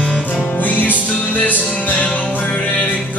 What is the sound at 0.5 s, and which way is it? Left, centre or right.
Music, left.